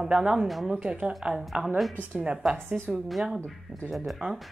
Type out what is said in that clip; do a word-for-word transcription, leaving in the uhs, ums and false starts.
Bernard n'est en aucun cas Arnold puisqu'il n'a pas ses souvenirs, de, déjà de un.